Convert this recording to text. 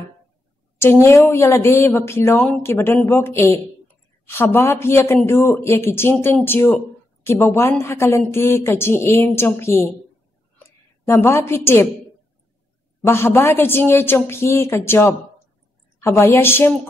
To ñiew ïa lade ba phi long kiba don bok eh, haba phi ïakynduh ïa ki jingtynjuh kiba wan ha ka lynti ka jingim jong phi. Naba phi tip ba haba ka jingngeit jong phi ka jop, haba ïashem.